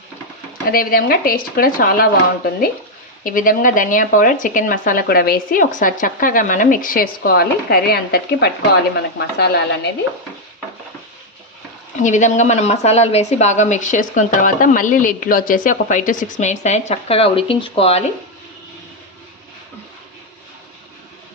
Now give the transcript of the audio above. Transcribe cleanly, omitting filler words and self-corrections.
అదేవిధంగా టేస్ట్ కూడా చాలా బాగుంటుంది. ఈ విధంగా ధనియా పౌడర్, చికెన్ మసాలా కూడా వేసి ఒకసారి చక్కగా మనం మిక్స్ చేసుకోవాలి. కర్రీ అంతటికి పట్టుకోవాలి మనకు మసాలాలు అనేది. ఈ విధంగా మనం మసాలాలు వేసి బాగా మిక్స్ చేసుకున్న తర్వాత మళ్ళీ లిడ్లో వచ్చేసి ఒక 5 to 6 minutes అనేది చక్కగా ఉడికించుకోవాలి.